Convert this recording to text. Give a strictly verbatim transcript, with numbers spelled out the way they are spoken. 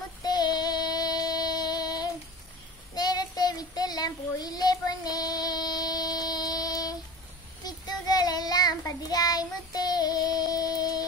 മുത്തേ, നേരത്തെ വിത്തെല്ലാം പോയില്ലേ പൊന്നേ, വിത്തുകളെല്ലാം പതിരായി മുത്തേ.